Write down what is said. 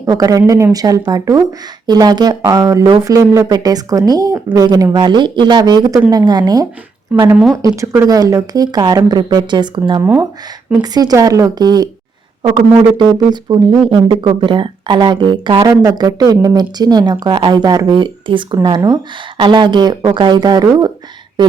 ఒక 2 నిమిషాల పాటు ఇలాగే లో ఫ్లేమ్లో పెట్టేసుకొని వేగనివ్వాలి. ఇలా వేగుతుండగానే మనము ఈ చిక్కుడుకాయల్లోకి కారం ప్రిపేర్ చేసుకుందాము. మిక్సీ జార్లోకి ఒక 3 టేబుల్ స్పూన్లు ఎండు కొబ్బరి, అలాగే కారం తగ్గట్టు ఎండుమిర్చి నేను ఒక 5-6 తీసుకున్నాను. అలాగే ఒక 5-6.